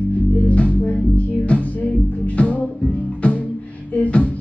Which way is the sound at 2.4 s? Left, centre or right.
Left.